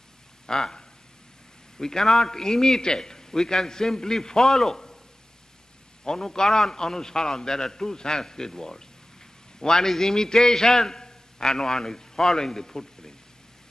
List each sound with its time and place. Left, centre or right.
0.5 s a man's voice: centre
6.0 s a man's voice: centre